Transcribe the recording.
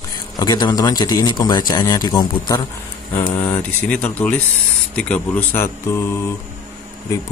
Oke teman-teman, jadi ini pembacaannya di komputer. Di sini tertulis 31.000.